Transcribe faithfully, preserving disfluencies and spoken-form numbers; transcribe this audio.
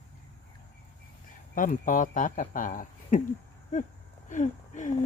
ป้อมปอตักอะป่า